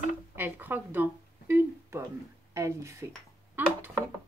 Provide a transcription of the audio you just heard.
Elle croque dans une pomme, elle y fait un trou.